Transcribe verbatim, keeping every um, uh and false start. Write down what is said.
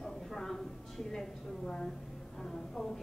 From Chile to uh, uh,